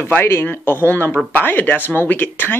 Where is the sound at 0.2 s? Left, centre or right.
Left.